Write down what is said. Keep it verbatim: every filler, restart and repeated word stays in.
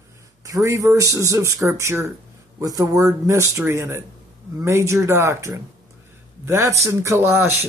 Three verses of Scripture with the word mystery in it. Major doctrine. That's in Colossians.